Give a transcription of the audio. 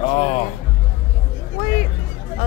Oh. Wait.